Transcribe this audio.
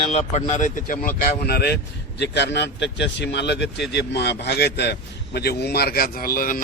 पडणार आहे. त्याच्यामुळं काय होणार आहे, जे कर्नाटकच्या सीमालगतचे जे भाग आहेत, म्हणजे उमरगा झालं.